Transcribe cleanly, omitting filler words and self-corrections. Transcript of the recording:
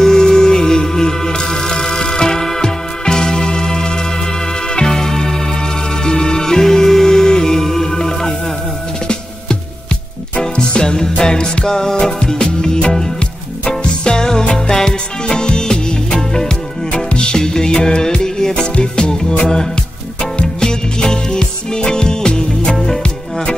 Yeah. Sometimes coffee, sometimes tea. Sugar your lips before you kiss me.